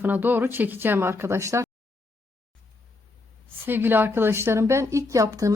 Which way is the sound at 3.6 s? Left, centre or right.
Right.